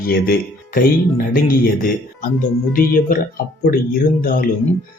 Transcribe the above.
கை நடுங்கியது. அந்த முதியவர் அப்படி இருந்தாலும்.